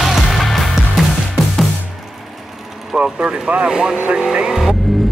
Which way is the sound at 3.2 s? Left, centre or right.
Right.